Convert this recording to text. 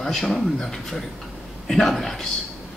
10 من ذاك الفريق. هنا بالعكس.